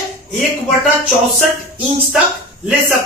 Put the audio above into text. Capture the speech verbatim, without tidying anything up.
एक बटा चौसठ इंच तक ले सकते।